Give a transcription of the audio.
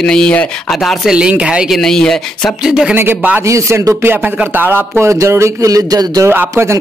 नहीं है, आधार से लिंक है कि नहीं है, सब चीज़ देखने के बाद ही Send to Pay option करता है। और आपको जरूर आपका।